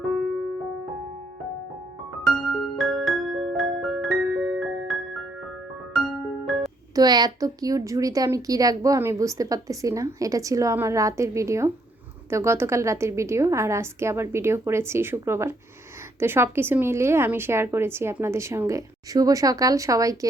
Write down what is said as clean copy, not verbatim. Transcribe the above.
তো এত কিউট ঝুড়িতে আমি কি রাখবো আমি বুঝতে পারতেছি না। এটা ছিল আমার রাতের ভিডিও, তো গতকাল রাতের ভিডিও, আর আজকে আবার ভিডিও করেছি শুক্রবার। তো সব কিছু মিলিয়ে আমি শেয়ার করেছি আপনাদের সঙ্গে। শুভ সকাল সবাইকে।